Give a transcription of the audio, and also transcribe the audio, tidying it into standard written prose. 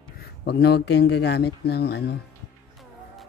Huwag na huwag kayong gagamit ng ano.